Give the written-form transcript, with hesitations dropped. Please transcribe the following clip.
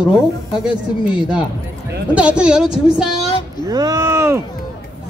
하겠습니다. 근데 어떻게 여러분 재밌어요? 예.